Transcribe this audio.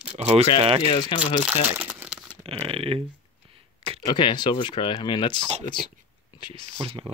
A hose pack? Yeah, it's kind of a hose pack. Alrighty. Okay, Silver's Cry. I mean, that's. Jesus. What is my